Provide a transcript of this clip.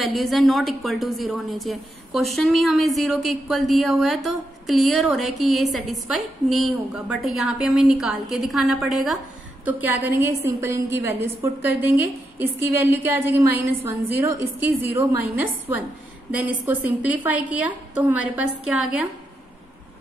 Values है not equal to 0 होने चाहिए। क्वेश्चन में हमें 0 के इक्वल दिया हुआ है तो क्लियर हो रहा है कि ये सेटिस्फाई नहीं होगा, बट यहाँ पे हमें निकाल के दिखाना पड़ेगा। तो क्या करेंगे, सिंपल इनकी वैल्यूज पुट कर देंगे। इसकी वैल्यू क्या आ जाएगी -1 0, इसकी 0 -1। Then इसको सिंप्लीफाई किया तो हमारे पास क्या आ गया,